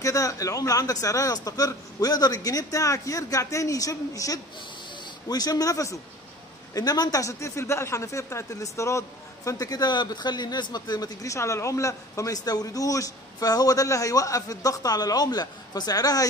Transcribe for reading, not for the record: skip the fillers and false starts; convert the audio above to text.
كده العملة عندك سعرها يستقر، ويقدر الجنيه بتاعك يرجع تاني يشد ويشم نفسه. إنما انت عشان تقفل بقى الحنفية بتاعت الاستيراد، فانت كده بتخلي الناس ما تجريش على العملة فما يستوردوش، فهو ده اللي هيوقف الضغط على العملة فسعرها.